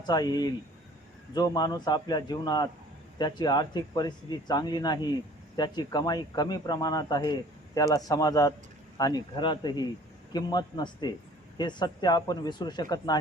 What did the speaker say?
येईल. जो माणूस आपल्या जीवनात त्याची आर्थिक परिस्थिती चांगली नाही, त्याची कमाई कमी प्रमाणात आहे, त्याला समाजात आणि घरातही किंमत नसते. हे सत्य आपण विसरू शकत नाही.